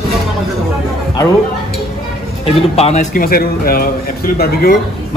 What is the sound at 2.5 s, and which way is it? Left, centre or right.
A man's voice, left.